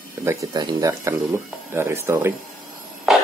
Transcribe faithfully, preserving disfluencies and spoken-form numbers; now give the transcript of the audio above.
Coba kita hindarkan dulu dari storing.